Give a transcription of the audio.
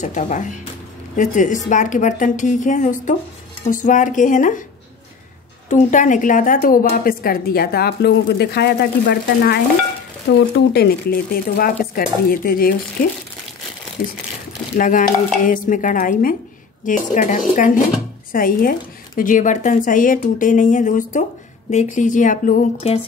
तवा है। इस बार के बर्तन ठीक है दोस्तों, उस बार के है ना टूटा निकला था तो वो वापस कर दिया था। आप लोगों को दिखाया था कि बर्तन आए हैं तो वो टूटे निकले थे तो वापस कर दिए थे। ये उसके इस लगाने के इसमें कढ़ाई में, ये इसका ढक्कन है, सही है। तो ये बर्तन सही है, टूटे नहीं है दोस्तों। देख लीजिए आप लोगों को कैसे।